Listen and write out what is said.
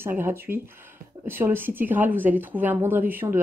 Un gratuit. Sur le site iGraal, vous allez trouver un bon de réduction de